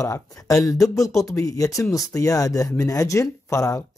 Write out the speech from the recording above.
الدب القطبي يتم اصطياده من أجل فراغ.